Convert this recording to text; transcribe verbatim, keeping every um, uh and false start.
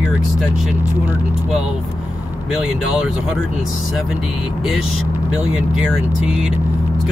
Extension, two hundred twelve million dollars, one hundred seventy-ish million guaranteed. It's